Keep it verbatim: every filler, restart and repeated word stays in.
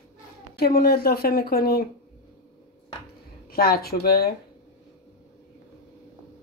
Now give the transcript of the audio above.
کمون اضافه می‌کنیم، زردچوبه.